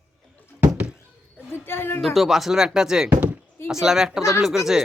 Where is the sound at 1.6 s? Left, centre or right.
Left.